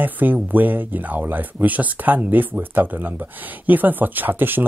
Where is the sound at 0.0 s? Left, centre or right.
Right.